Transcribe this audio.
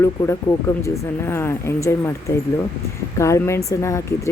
ಕೂಡ ಕೋಕಮ್ ಜ್ಯೂಸನ್ನು ಎಂಜಾಯ್ ಮಾಡ್ತಾಯಿದ್ಲು. ಕಾಳು ಮೆಣಸನ್ನು ಹಾಕಿದರೆ.